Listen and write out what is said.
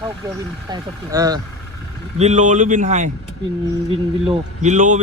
เข้าเกียร์วิน high speed เออ วิน low หรือวิน high วิน low วิน low.